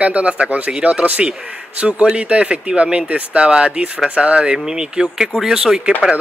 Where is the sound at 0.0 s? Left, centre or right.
Right.